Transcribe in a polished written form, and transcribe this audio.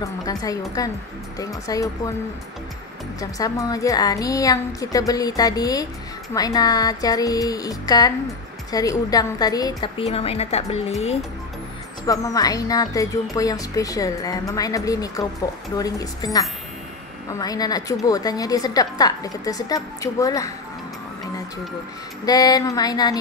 Makan sayur kan. Tengok sayur pun macam sama je. Ni yang kita beli tadi. Mama Aina cari ikan, cari udang tadi, tapi Mama Aina tak beli sebab Mama Aina terjumpa yang special. Mama Aina beli ni keropok RM2.50. Mama Aina nak cuba, tanya dia sedap tak? Dia kata sedap, cubalah. Mama Aina cuba. Dan Mama Aina ni.